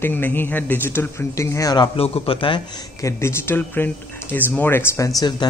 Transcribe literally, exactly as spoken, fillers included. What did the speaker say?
नहीं है, digital printing है। और आप लोगों को पता है कि digital print is more expensive than।